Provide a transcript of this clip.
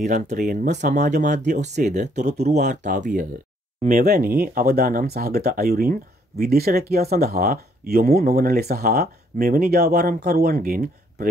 නිරන්තරයෙන්ම සමාජ මාධ්‍ය ඔස්සේද තොරතුරු වාර්තා විය. මෙවැනි අවදානම් සහගත අයුරින් විදේශ රැකියා සඳහා යොමු නොවන ලෙස හා මෙවැනි ජාවාරම්කරුවන්ගෙන්.